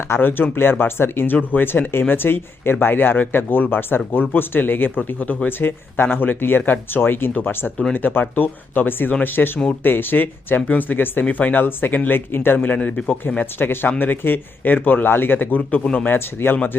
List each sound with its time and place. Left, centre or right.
0.1 s speech: left
5.5 s speech: left
12.6 s speech: left
13.4 s speech: left
16.0 s speech: left